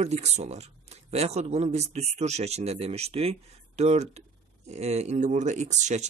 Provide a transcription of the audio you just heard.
4x olar. Və yaxud bunu biz düstur şəklində demişdik. 4, indi burada x şəklində.